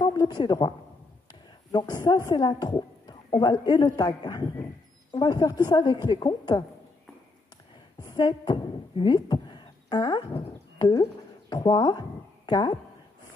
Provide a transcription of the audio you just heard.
Le pied droit. Donc ça, c'est l'intro. Et le tag. On va faire tout ça avec les comptes. 7, 8, 1, 2, 3, 4,